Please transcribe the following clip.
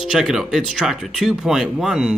Check it out. It's tractor 2.1.